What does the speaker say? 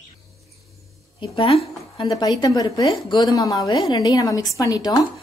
இப்போ அந்த பைத்தம்பருப்பு கோதுமை மாவு ரெண்டையும் நம்ம மிக்ஸ் பண்ணிட்டோம்.